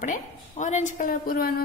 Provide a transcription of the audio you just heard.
આપણે orange colour પૂરવાનો.